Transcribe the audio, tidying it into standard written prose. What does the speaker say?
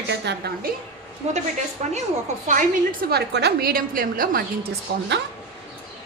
పెట్టేద్దామండి. మూత పెట్టేసుకొని ఒక 5 మినిట్స్ వరకు కూడా మీడియం ఫ్లేమ్లో మగ్గించేసుకుందాం.